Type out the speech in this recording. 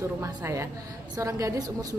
Rumah saya. Seorang gadis umur